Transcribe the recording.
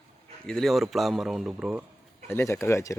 இதுலேயும் ஒரு பலா மரம் உண்டு ப்ரோ. அதுலேயும் சக்கை காய்ச்சிருக்கு.